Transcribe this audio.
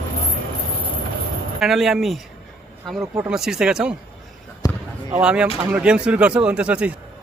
Finally हामी हाम्रो कोर्टमा छिरिसकेका छौँ। अब हामी हाम्रो गेम सुरु गर्छौँ अनि त्यसपछि।